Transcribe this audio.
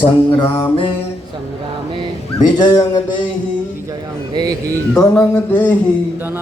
সংগ্রামে সংগ্রামে বিজয়ং দেহি। বিজয়ং দেহি। ধনং দেহি।